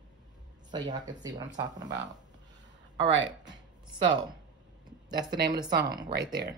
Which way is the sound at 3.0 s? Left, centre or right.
Right.